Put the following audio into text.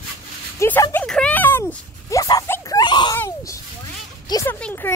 Do something cringe! Do something cringe! What? Do something cringe.